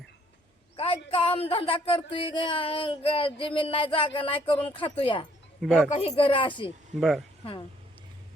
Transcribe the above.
काय काम धंदा करतोय, जमीन नाही, जागा नाही, करून खातोया. काही घर अशी. हा.